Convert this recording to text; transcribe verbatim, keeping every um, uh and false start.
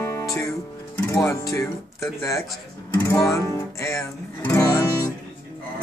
Two, one, two. The next one and one.